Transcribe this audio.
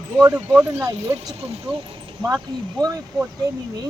గోడు గోడున ఏడ్చుకుంటూ మాకు ఈ భూమి పోతే మేమేం